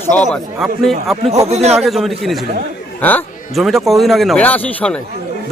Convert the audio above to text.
সব আছে। আপনি কতদিন আগে জমিটি কিনেছিলেন? হ্যাঁ, জমিটা কতদিন আগে নেওয়া? 82 সনে।